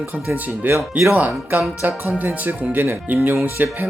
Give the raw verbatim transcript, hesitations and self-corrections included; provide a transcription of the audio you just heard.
컨텐츠인데요. 이러한 깜짝 컨텐츠 공개는 임영웅 씨의 팬